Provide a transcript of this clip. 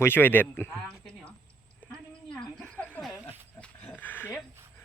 ผู้ช่วยเด็ด ทางจะเนี่ย อันนี้มันอย่าง เจ็บ